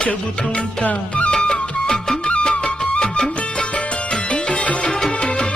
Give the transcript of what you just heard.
చెబుతుంటా.